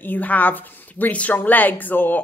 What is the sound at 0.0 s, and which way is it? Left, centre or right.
Speech, left.